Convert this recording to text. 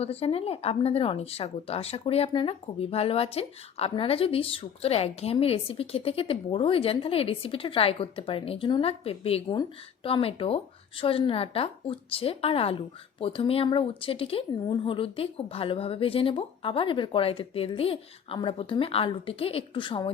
চ্যানেলে আপনাদের অনেক স্বাগত। আশা করি আপনারা খুবই ভালো আছেন। আপনারা যদি শুক্তোর একঘেয়েমি রেসিপি খেতে খেতে বোর হয়ে যান, তাহলে এই রেসিপিটা ট্রাই করতে পারেন। এর জন্য লাগবে বেগুন, টমেটো, সজনে ডাঁটা, উচ্ছে আর আলু। প্রথমে আমরা উচ্ছেটিকে নুন হলুদ দিয়ে খুব ভালোভাবে ভেজে নেব। আবার এবার কড়াইতে তেল দিয়ে আমরা প্রথমে আলুটিকে একটু সময়